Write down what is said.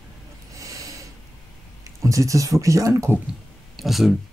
Und sich das wirklich angucken. Also.